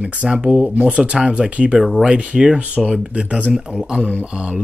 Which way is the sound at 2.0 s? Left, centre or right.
Right.